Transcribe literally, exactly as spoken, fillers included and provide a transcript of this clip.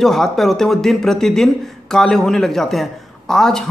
जो हाथ पैर होते हैं वो दिन प्रतिदिन काले होने लग जाते हैं। आज।